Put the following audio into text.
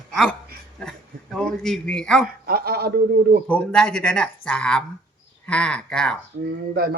เอา โอ้ยนี่ เอา เอา ดู ดู ดู ผมได้ที่ไหนน่ะ 359 ได้มา